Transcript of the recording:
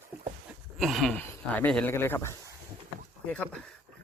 ถ่ายไม่เห็นเลยกันเลยครับ โอเคครับ